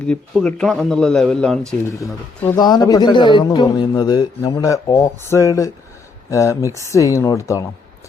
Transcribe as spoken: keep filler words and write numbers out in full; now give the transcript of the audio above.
Grip കിട്ടണം എന്നുള്ള ലെവലിലാണ് ചെയ്തിരിക്കുന്നത്. പ്രധാനപ്പെട്ട ഘടകം എന്ന് പറയുന്നത് നമ്മുടെ ഓക്സൈഡ് മിക്സ് ചെയ്യുന്നിടത്താണ്.